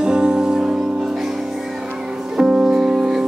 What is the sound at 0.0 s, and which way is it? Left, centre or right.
Music, centre.